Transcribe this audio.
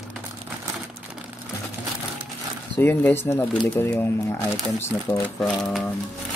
So yun guys, no, nabili ko yung mga items na to from